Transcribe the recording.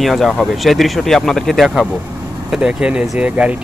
নিয়ে যাওয়া হবে, সেই দৃশ্যটি আপনাদেরকে দেখাবো। দেখেন এই যে গাড়িটি।